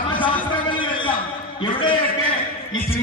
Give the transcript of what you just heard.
ശാസ്ത്രങ്ങളിലെല്ലാം എവിടെയൊക്കെ ഈ